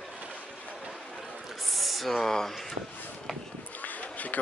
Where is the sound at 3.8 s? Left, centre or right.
Left.